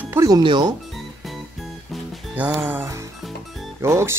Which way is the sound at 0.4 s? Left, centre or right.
Right.